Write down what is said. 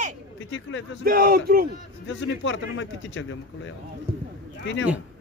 Piticule, vezi unde poarta. Vezi unde poarta, numai pitici avem acolo. Bine, mă.